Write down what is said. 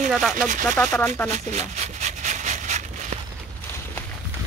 Natataranta na sila.